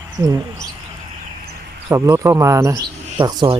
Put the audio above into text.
เนี่ย ขับรถเข้ามานะปากซอย